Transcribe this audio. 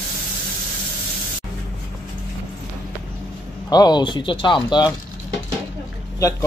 好，雪質差唔多一個。